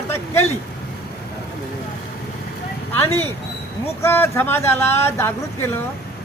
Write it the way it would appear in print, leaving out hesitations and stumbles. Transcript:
केली आणि मूक समाजाला जागृत केलं.